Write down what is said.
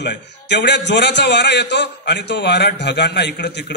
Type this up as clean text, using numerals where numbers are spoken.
आहे. तेवढ्या जोराचा वारा येतो आणि तो वारा ढगांना इकडं तिकडं.